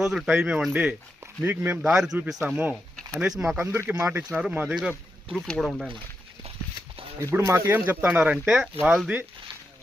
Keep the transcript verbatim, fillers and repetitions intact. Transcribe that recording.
రోజులు టైం ఇవ్వండి, మీకు మేము దారి చూపిస్తాము అనేసి మాకు అందరికీ మాట ఇచ్చినారు. మా దగ్గర ప్రూఫ్ కూడా ఉన్నాయి. ఇప్పుడు మాకేం చెప్తున్నారంటే వాళ్ళది.